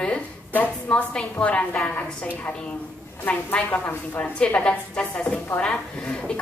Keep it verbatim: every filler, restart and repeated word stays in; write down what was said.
That's most important than actually having, my microphone is important too, but that's just as important. Because